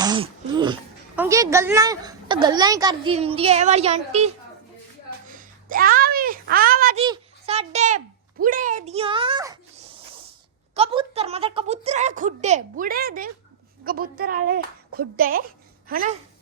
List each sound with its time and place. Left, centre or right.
0.0 s speech: centre
5.3 s a sound: right
7.1 s a child's voice: centre
10.8 s speech: centre